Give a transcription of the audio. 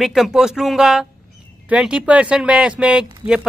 Compost लूँगा, 20% मैं इसमें ये।